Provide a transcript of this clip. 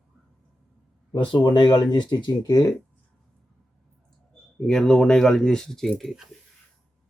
Plus 1.25 inch ஸ்டிச்சிங்க்கு, இங்கேருந்து 1.25 inch ஸ்டிச்சிங்க்கு.